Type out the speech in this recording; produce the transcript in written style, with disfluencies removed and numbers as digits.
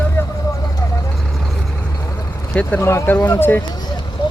ખેતરમાં કરવાનું છે.